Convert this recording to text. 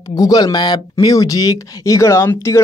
Google map, music, इगड़म।